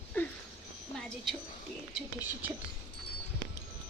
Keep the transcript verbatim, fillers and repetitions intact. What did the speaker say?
माझी छोटी छोटीशी छोटी.